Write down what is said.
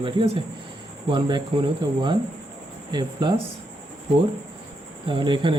ঠিক আছে? One by এক কমন নেব, তো 1 a plus 4। তাহলে এখানে।